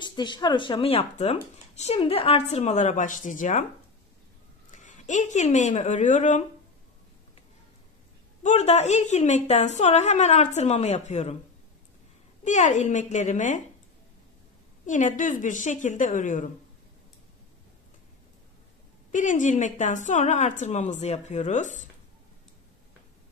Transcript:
Diş haroşamı yaptım. Şimdi artırmalara başlayacağım. İlk ilmeğimi örüyorum. Burada ilk ilmekten sonra hemen artırmamı yapıyorum. Diğer ilmeklerimi yine düz bir şekilde örüyorum. Birinci ilmekten sonra artırmamızı yapıyoruz.